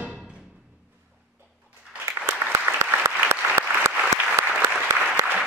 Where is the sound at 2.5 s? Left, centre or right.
Right.